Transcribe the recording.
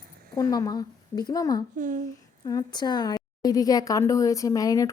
কোন মামা? বিকি মামা? আচ্ছা, এইদিকে এক কাণ্ড হয়েছে, ম্যারিনেট।